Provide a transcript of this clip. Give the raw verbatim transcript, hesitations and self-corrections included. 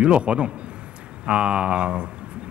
娱乐活动，啊。